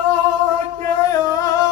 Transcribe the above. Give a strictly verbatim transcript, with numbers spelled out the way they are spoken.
के।